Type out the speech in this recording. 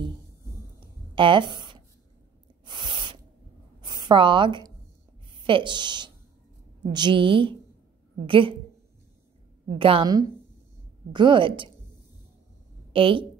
F, F, frog, fish. G, G, gum, good. H.